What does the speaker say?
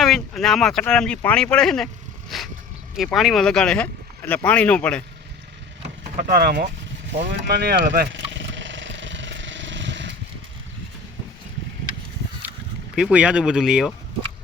અને આમાં ખટારામાં જે પાણી પડે છે ને એ પાણીમાં લગાડે છે, એટલે પાણી ન પડે ખટારામાં. ફોર વ્હીલમાં નહીં હાલે ભાઈ. ફીકું યાદું બધું લઈ આવો.